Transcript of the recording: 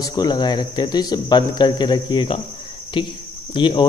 इसको लगाए रखते हैं। तो इसे बंद करके रखिएगा, ठीक है। ये।